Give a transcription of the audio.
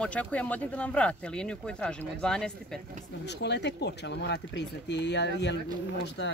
Očekujemo od njih da nam vrate liniju koju tražimo u 12 i 15. Škola je tek počela, morate priznati. Jel možda